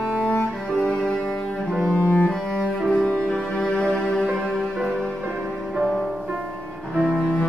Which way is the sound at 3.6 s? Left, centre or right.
Centre.